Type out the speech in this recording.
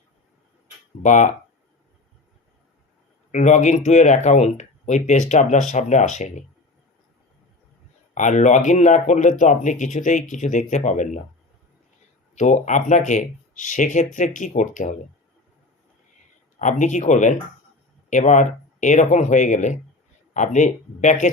বা log in to your account, ওই পেজটা আপনার সামনে আসেনি। আর লগ ইন না করলে তো আপনি কিছুতেই কিছু দেখতে পাবেন না। তো আপনাকে সেক্ষেত্রে কি করতে হবে? আপনি কি করবেন, এবার এরকম হয়ে গেলে আপনি ব্যাকে।